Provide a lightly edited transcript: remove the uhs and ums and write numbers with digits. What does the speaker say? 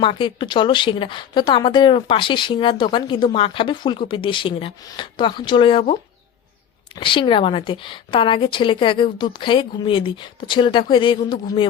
মাকে একটু চলো সিংড়া, তো আমাদের পাশে সিংড়ার দোকান, কিন্তু মা খাবে ফুলকপি দিয়ে সিংড়া। তো এখন চলে যাবো সিংড়া বানাতে। তার আগে ছেলেকে আগে দুধ খাইয়ে ঘুমিয়ে দিই। তো ছেলে দেখো এদিকে কিন্তু ঘুমিয়ে।